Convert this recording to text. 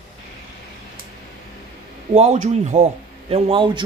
O áudio em RAW é um áudio